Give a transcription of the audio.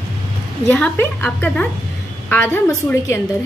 यहाँ पे आपका दांत आधा मसूड़े के अंदर।